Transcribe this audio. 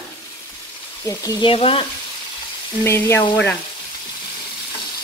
Y aquí lleva media hora.